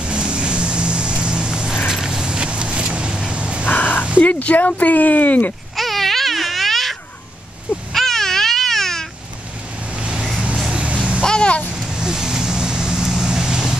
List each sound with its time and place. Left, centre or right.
0.0 s vehicle: right
3.6 s a sound: left
4.2 s speech: left
5.8 s a sound: centre
7.9 s baby cry: centre
9.9 s vehicle: right
10.5 s vehicle: centre
11.2 s a sound: centre
11.7 s vehicle: centre